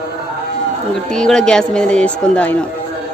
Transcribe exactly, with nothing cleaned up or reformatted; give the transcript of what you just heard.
ఇంక టీ కూడా గ్యాస్ మీదనే చేసుకుని తాగినాం.